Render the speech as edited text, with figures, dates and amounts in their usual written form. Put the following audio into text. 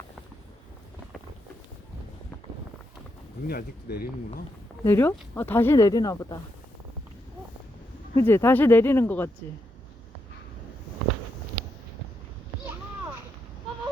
눈이 아직도 내리는구나. 내려? 아, 다시 내리나 보다. 그지? 다시 내리는 것 같지?